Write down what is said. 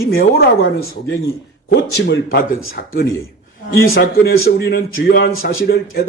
바디매오라고 하는 소경이 고침을 받은 사건이에요. 이 사건에서 우리는 주요한 사실을